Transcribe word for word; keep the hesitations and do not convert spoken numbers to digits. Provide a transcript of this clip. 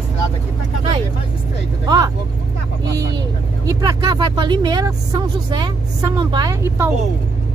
Estrada aqui tá cada vez mais estreita, daqui Ó, a pouco não dá pra passar e, e pra cá vai pra Limeira, São José, Samambaia e Paul.